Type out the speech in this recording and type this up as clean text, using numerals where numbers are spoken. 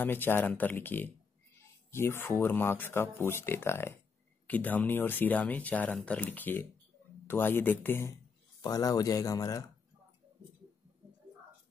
में चार अंतर लिखिए। ये 4 मार्क्स का पूछ देता है कि धमनी और शिरा में चार अंतर लिखिए। तो आइए देखते हैं। पहला हो जाएगा हमारा।